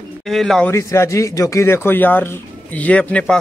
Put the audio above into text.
ये लाहौरी सिराजी जो कि देखो यार ये अपने पास।